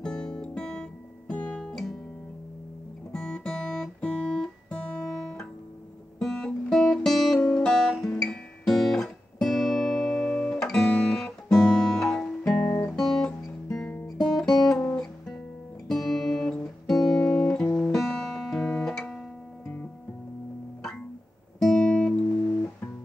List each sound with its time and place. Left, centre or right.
0.0 s guitar: centre
3.1 s guitar: centre
5.1 s music: centre
6.1 s guitar: centre
12.5 s guitar: left
12.9 s music: centre
13.7 s guitar: centre
14.0 s music: centre
15.9 s music: centre
17.9 s music: centre
21.5 s guitar: centre